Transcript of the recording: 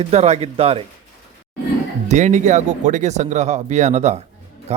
ಸಿದ್ಧರಾಗಿದ್ದಾರೆ. ದೇಣಿಗೆ ಹಾಗೂ ಕೊಡುಗೆ ಸಂಗ್ರಹ ಅಭಿಯಾನದ.